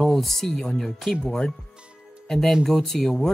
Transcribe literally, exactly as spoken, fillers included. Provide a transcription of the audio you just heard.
C on your keyboard, and then go to your Word.